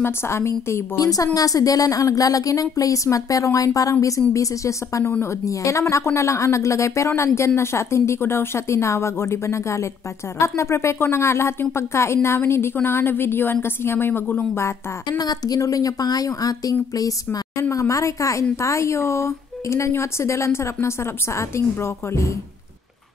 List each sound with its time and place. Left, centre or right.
0.0 s a woman's voice: left
0.9 s a woman's voice: left
15.0 s a woman's voice: left